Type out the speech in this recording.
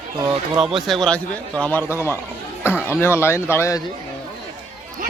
তো তোমরা অবশ্যই একবার আসবে। তো আমার দেখো আমি এখন লাইনে দাঁড়ায় আছি।